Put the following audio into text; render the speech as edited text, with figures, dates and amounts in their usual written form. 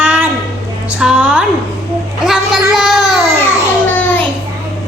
าน ช้อนไปทำกันเลย